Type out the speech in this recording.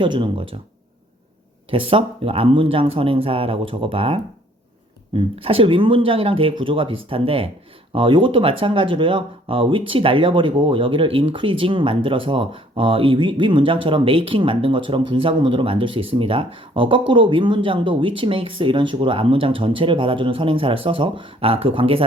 주는 거죠. 됐어? 이거 앞문장 선행사라고 적어봐. 사실 윗문장이랑 되게 구조가 비슷한데, 요것도 마찬가지로요. Which 날려버리고 여기를 increasing 만들어서 이 윗문장처럼 making 만든 것처럼 분사구문으로 만들 수 있습니다. 거꾸로 윗문장도 which makes 이런 식으로 앞문장 전체를 받아주는 선행사를 써서 그 관계사.